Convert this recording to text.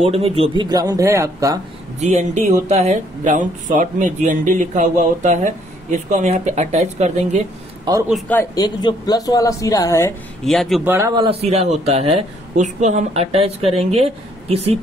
Board में जो भी ग्राउंड है आपका GND होता है, ग्राउंड शॉर्ट में GND लिखा हुआ होता है, इसको हम यहाँ पे अटैच कर देंगे। और उसका एक जो प्लस वाला सिरा है या जो बड़ा वाला सिरा होता है उसको हम अटैच करेंगे किसी।